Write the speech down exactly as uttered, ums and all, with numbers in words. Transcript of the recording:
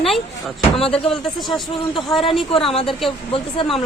নাই। আমাদেরকে বলতেছে শেষ পর্যন্ত হয়রানি করে আমাদেরকে বলতেছে মামলা।